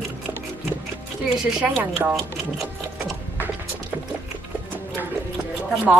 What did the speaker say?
这个是山羊羔，它毛。